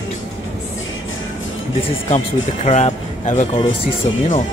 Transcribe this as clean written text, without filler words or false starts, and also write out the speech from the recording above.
This is comes with the crab, avocado, sesame, you know.